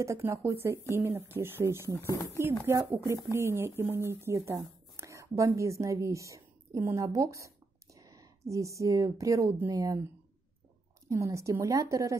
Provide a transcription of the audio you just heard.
Клеток находится именно в кишечнике. И для укрепления иммунитета бомбезная вещь Иммунобокс. Здесь природные иммуностимуляторы.